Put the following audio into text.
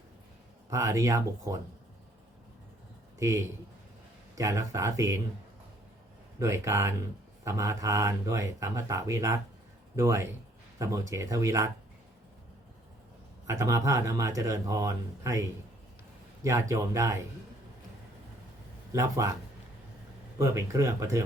พระอริยบุคคล ที่ จะรักษาศีล ด้วยการสมาทานด้วยสัมปตวิรัติด้วยสมุเฉทวิรัติ อาตมาภาพนำมาเจริญพรให้ ญาติโยมได้ รับฟัง เพื่อเป็นเครื่องประเทือง